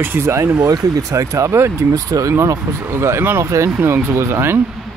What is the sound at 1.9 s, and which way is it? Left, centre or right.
Speech, right.